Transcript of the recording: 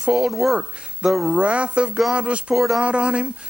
Work. The wrath of God was poured out on him.